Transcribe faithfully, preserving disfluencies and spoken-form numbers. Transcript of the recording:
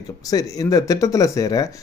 சரி, இந்த திட்டத்தில் சேர.